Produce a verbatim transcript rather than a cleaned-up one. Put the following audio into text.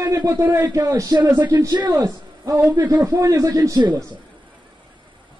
Мене батарейка ще не закінчилась, а у мікрофоні закінчилася.